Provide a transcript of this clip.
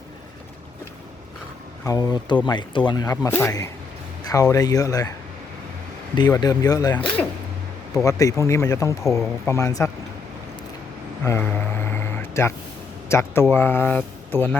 เอาตัวใหม่อีกตัวนึงครับมาใส่เข้าได้เยอะเลย ดีกว่าเดิมเยอะเลยครับ ปกติพวกนี้มันจะต้องโผล่ประมาณสัก จากตัวหน้า